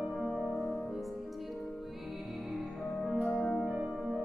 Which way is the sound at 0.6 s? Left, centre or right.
Centre.